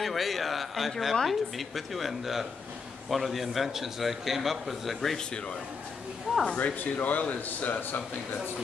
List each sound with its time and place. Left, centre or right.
0.0 s a man's voice: centre
6.3 s a sound: right
6.6 s speech: left